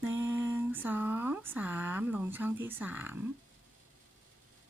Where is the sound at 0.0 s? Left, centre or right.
Centre.